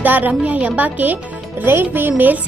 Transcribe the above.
Ramya ಎಂಬಾಕೆ railway.